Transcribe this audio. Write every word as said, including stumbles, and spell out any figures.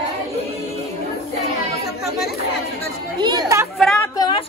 Ih, tá fraco, eu acho.